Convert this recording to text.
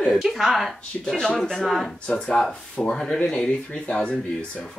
She's hot. She does. She's always been hot. So it's got 483,000 views so